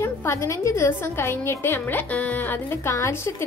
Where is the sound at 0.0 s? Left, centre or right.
Left.